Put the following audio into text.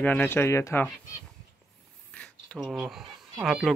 लगाना चाहिए था। तो आप लोग।